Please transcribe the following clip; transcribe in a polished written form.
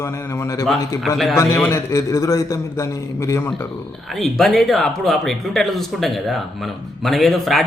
అని ఏమన్నా రేపు నీకు ఇబ్బంది ఏమైనా ఎదురైతే మీరు దాన్ని మీరు ఏమంటారు? అది ఇబ్బంది అయితే అప్పుడు ఎట్లుంటే అట్లా చూసుకుంటాం కదా మనం. మనం ఏదో ఫ్రాడ్.